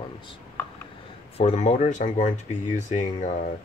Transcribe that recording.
For the motors, I'm going to be using